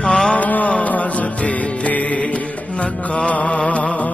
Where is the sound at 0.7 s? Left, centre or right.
Left.